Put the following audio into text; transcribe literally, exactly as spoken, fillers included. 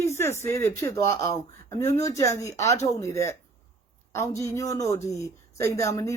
စစ်ဆေးတွေဖြစ်သွားအောင်အမျိုးမျိုးကြံစီအားထုတ်နေတဲ့အောင်ကြည်ညွန့်တို့ဒီစိန်တံမဏိ။